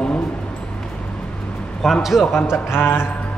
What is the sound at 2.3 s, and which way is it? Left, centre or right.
Speech, left.